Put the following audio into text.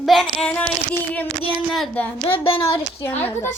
Ben enayi değilim diyenler de. Ben hariç diyenler de.